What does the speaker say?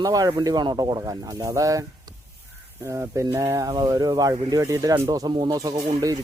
വാഴപ്പിണ്ടി വേണം കേട്ടോ കൊടുക്കാൻ. അല്ലാതെ പിന്നെ ഒരു വാഴപ്പിണ്ടി വെട്ടിയിട്ട് 2 ദിവസം 3 ദിവസമൊക്കെ കൊണ്ട്.